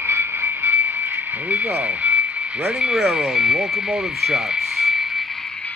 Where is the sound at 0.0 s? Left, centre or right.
Centre.